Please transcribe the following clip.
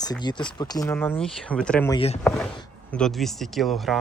Сидіти спокійно на ній, витримує до 200 кг.